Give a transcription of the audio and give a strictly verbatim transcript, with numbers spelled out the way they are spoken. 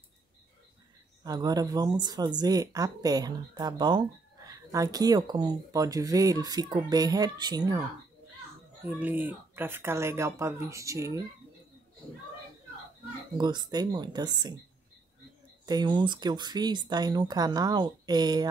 Agora, vamos fazer a perna, tá bom? Aqui, ó, como pode ver, ele ficou bem retinho, ó. Ele, pra ficar legal pra vestir. Gostei muito, assim. Tem uns que eu fiz, tá aí no canal, é.